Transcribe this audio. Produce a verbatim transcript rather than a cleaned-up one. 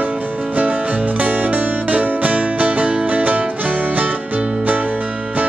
(no speech)